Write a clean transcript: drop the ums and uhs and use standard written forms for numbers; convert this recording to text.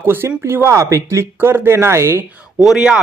आपको सिंपली वहां पे क्लिक कर देना है और यहाँ।